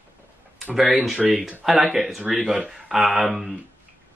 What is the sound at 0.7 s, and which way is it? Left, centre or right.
Speech, centre.